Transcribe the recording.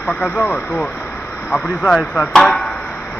Показала, то обрезается опять.